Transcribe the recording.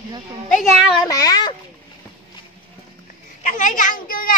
Lấy dao rồi mẹ. Cắt ngay răng chưa ra.